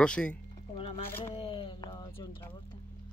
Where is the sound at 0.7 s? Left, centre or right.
Centre.